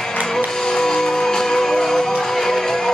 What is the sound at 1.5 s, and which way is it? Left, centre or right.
Music, centre.